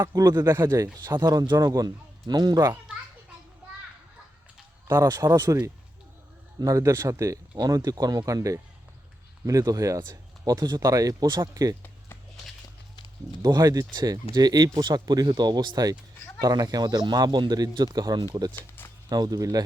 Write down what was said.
পার্কগুলোতে দেখা যায় সাধারণ জনগণ নোংরা, তারা সরাসরি নারীদের সাথে অনৈতিক কর্মকাণ্ডে মিলিত হয়ে আছে, অথচ তারা এই পোশাককে দোহাই দিচ্ছে যে এই পোশাক পরিহিত অবস্থায় তারা নাকি আমাদের মা বোনদের ইজ্জতকে হরণ করেছে। নাউযুবিল্লাহ।